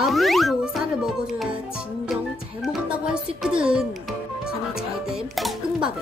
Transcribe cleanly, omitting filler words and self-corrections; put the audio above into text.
마무리로 쌀을 먹어줘야 진정 잘 먹었다고 할 수 있거든. 간이 잘 된 볶음밥에.